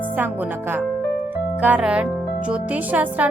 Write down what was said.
सांगू नका, कारण ज्योतिषशास्त्रा.